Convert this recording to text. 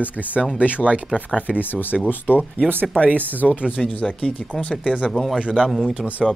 Descrição, deixa o like para ficar feliz se você gostou. E eu separei esses outros vídeos aqui que com certeza vão ajudar muito no seu